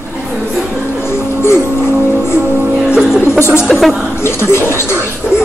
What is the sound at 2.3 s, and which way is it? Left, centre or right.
Music, right.